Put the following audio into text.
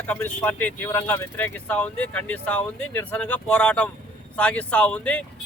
Communist party తీవ్రంగా వ్యతిరేకిస్తూ ఉంది, ఖండిస్తూ ఉంది, నిరసనగా పోరాటం సాగిస్తూ ఉంది.